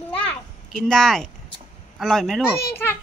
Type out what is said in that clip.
กินได้ กินได้ อร่อยไหมลูก กินค่ะ